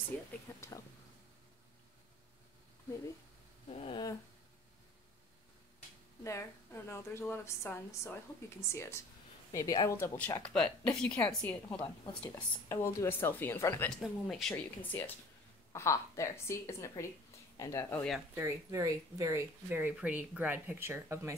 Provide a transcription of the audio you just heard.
See it? I can't tell. Maybe? There. I don't know. There's a lot of sun, so I hope you can see it. Maybe. I will double check, but if you can't see it, hold on. Let's do this. I will do a selfie in front of it, then we'll make sure you can see it. Aha. There. See? Isn't it pretty? And, oh yeah, very, very, very, very pretty grad picture of my